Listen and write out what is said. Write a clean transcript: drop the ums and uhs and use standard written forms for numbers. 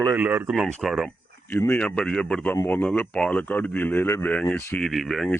എല്ലാവർക്കും നമസ്കാരം. ഇന്ന് ഞാൻ പരിചയപ്പെടുത്താൻ പോകുന്നത് പാലക്കാട് ജില്ലയിലെ വേങ്ങശ്ശേരി.